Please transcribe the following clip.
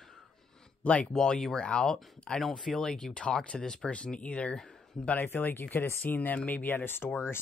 Like, while you were out. I don't feel like you talked to this person either. But I feel like you could have seen them maybe at a store or